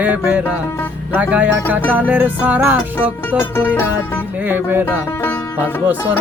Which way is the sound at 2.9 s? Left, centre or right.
Left.